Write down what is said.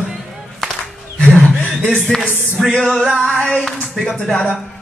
Is this real life? Big up to Dada.